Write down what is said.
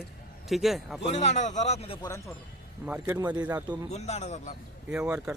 ठीक आहे, आपण दोन्ही दांडा जरा आतमध्ये पोरांसोबत. मार्केटमध्ये जातो. दोन्ही दांडा. व्यवहार.